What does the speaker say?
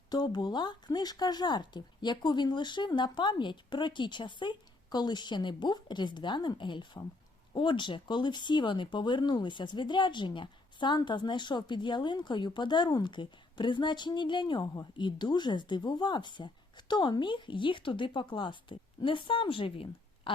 То була книжка жартів, яку він лишив на пам'ять про ті часи, коли ще не був різдвяним ельфом. Отже, коли всі вони повернулися з відрядження, Санта знайшов під ялинкою подарунки, призначені для нього, і дуже здивувався, хто міг їх туди покласти. Не сам же він.